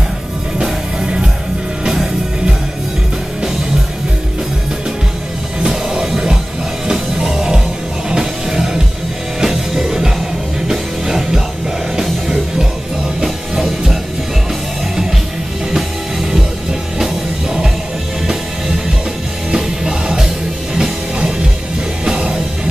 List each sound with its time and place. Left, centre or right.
0.6 s music: centre
5.7 s music: centre
15.7 s music: centre